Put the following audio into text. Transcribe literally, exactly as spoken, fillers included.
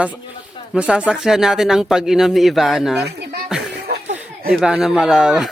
Masasaksihan natin ang pag-inom ni Ivana. Ivana Malawa.